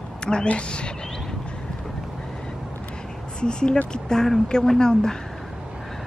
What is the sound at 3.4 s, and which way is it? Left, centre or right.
A woman's voice, left.